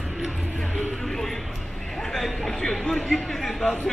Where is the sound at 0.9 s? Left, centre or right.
Centre.